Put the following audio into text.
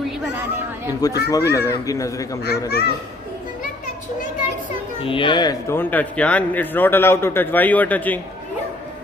बनाने वाले। इनको चश्मा भी लगा है, इनकी नजरें कमजोर है। देखो। Yes, don't touch. Kian, it's not allowed to touch. Why you are touching?